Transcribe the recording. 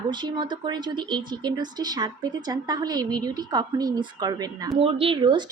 বাবুর্চির মতো করে যদি এই চিকেন রোস্টের স্বাদ পেতে চান তাহলে এই ভিডিওটি কখনোই মিস করবেন না। মুরগির রোস্ট।